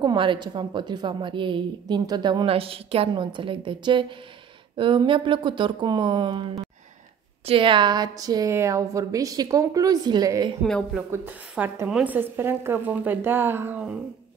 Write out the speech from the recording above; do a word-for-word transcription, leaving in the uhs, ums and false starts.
Are ceva împotriva Mariei dintotdeauna și chiar nu înțeleg de ce. Mi-a plăcut oricum ceea ce au vorbit și concluziile mi-au plăcut foarte mult. Să sperăm că vom vedea.